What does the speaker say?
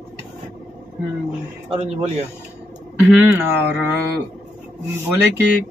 अरुण जी बोलिए। और बोले कि।